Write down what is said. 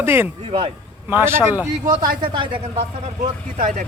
দিন। জি ভাই। মাশাআল্লাহ। কি গ্রোথ আইছে তাই দেখেন, বাচ্চাটার গ্রোথ কি তাই দেখেন।